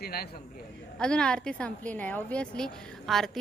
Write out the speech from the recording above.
नाही संपली. अजून आरती संपली नाही. ऑब्विसली आरती.